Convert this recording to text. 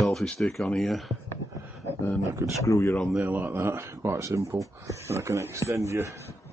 Selfie stick on here, and I could screw you on there like that, quite simple. And I can extend you.